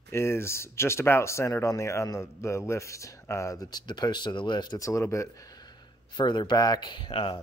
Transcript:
is just about centered on the lift, the post of the lift. It's a little bit further back.